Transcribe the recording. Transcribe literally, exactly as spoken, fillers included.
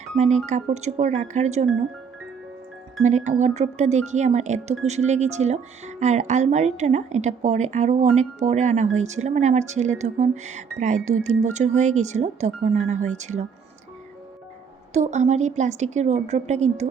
মানে কাপড় চোপড় রাখার জন্য। মানে ওয়ার্ড্রোবটা দেখে আমার এত খুশি লেগেছিল। আর আলমারিটা না, এটা পরে আরও অনেক পরে আনা হয়েছিল, মানে আমার ছেলে তখন প্রায় দুই তিন বছর হয়ে গেছিলো তখন আনা হয়েছিল। তো আমার এই প্লাস্টিকের ওয়ার্ড্রোবটা কিন্তু।